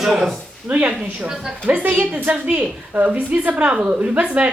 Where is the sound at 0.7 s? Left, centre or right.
Right.